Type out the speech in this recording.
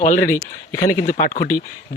Already এখানে কিন্তু পাটখুঁটি।